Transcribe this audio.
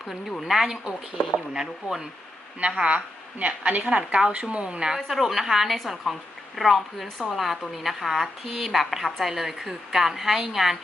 พื้นอยู่หน้ายังโอเคอยู่นะทุกคนนะคะเนี่ยอันนี้ขนาด 9 ชั่วโมงนะโดยสรุปนะคะในส่วนของรองพื้นโซลาตัวนี้นะคะ ที่แบบประทับใจเลยคือการให้งาน